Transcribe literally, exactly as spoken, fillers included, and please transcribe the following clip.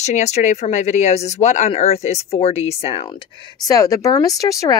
Yesterday for my videos is, what on earth is four D sound? So the Burmester surround